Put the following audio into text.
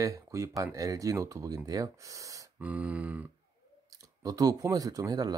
구입한 LG 노트북인데요. 노트북 포맷을 좀 해달라.